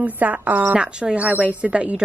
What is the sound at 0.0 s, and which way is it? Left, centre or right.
A woman's voice, right.